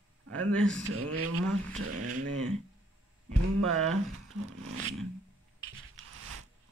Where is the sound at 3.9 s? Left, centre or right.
Right.